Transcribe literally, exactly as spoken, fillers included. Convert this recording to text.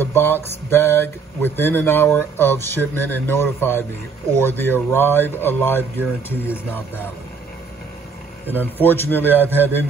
The box bag within an hour of shipment and notify me, or the Arrive Alive guarantee is not valid. And unfortunately, I've had